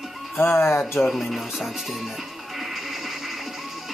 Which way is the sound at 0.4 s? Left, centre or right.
Left.